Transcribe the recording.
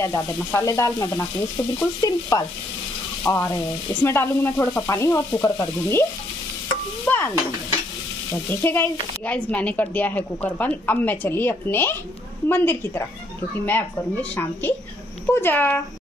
ज़्यादा मसालेदार, मैं बनाती हूँ इसको बिल्कुल सिंपल। और इसमें डालूंगी मैं थोड़ा सा पानी और कुकर कर दूंगी बंद। तो देखिए गाइज मैंने कर दिया है कुकर बंद। अब मैं चली अपने मंदिर की तरफ, क्योंकि मैं अब करूँगी शाम की पूजा।